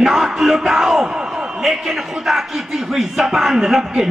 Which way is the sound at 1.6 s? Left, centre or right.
Centre.